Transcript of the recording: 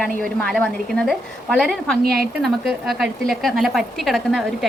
ഈ ഒരു മാല വന്നിരിക്കുന്നത്. വളരെ ഭംഗിയായിട്ട് നമുക്ക് കഴുത്തിലൊക്കെ നല്ല പറ്റി കിടക്കുന്ന ഒരു